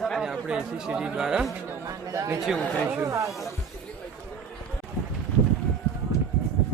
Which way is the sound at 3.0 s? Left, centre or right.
Right.